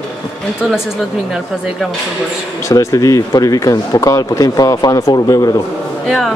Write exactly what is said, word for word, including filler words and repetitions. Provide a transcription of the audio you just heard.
In to nas je zelo dvignilo, pa zdaj igramo ful boljše. Sedaj sledi prvi vikend pokal, potem pa Final Four v Beogradu. Ja.